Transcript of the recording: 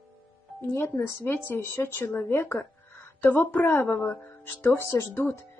Нет на свете еще человека, того правого, что все ждут.